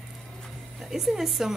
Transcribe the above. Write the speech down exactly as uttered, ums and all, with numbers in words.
Isn't this so